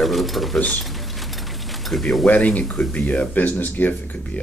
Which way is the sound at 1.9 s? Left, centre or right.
Centre.